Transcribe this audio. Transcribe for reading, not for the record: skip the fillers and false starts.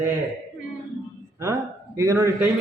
ಹಾಂ, ಈಗ ನೋಡಿ ಟೈಮ್.